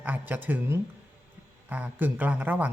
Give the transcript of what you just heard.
อาจจะถึง กึ่งกลางระหว่าง